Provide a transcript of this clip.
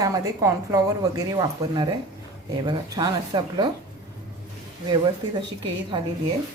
त्यामध्ये कॉर्नफ्लॉवर वगैरे वापरणार आहे. हे बघा, छान असं आपलं व्यवस्थित अशी केळी झालेली आहे.